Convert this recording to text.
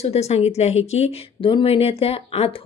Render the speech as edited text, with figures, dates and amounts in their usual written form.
सुद्धा सांगितले आहे की 2 महिन्याच्या आत.